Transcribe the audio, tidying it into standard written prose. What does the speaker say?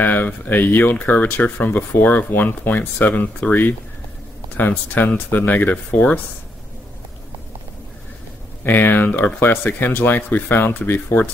Have a yield curvature from before of 1.73 times 10 to the negative fourth. And our plastic hinge length we found to be 14.